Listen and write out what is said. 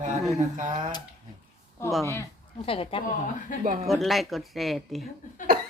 ด้วยนะคะ บอก มันใส่กระจับ บ่ กดไลค์กดแชร์ติ